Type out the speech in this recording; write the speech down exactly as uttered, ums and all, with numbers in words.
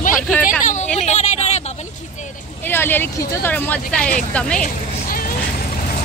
मैले खिचेँ त, म डराइ डराइ भए पनि खिचेँ। यसले अलिअलि खिच्यो तर मजा आयो एकदमै।